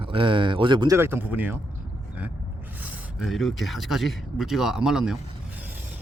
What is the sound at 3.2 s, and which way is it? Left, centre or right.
Speech, centre.